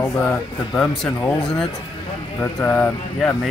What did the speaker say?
All the bumps and holes in it, but yeah,